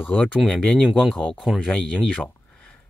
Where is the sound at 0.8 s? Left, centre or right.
Centre.